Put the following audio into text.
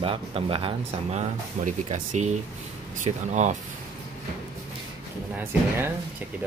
Bak tambahan sama modifikasi switch on off. Gimana hasilnya? Check it.